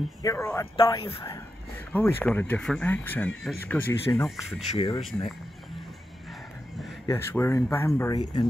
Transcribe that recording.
You're right, Dave. Oh, he's got a different accent. That's because he's in Oxfordshire, isn't it? Yes, we're in Banbury in